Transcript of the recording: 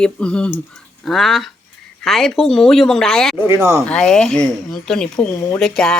ไหพุงหมูอยู่หม่องใด เด้อพี่น้อง ไห นี่ ตัวนี้พุงหมูเด้อจ้า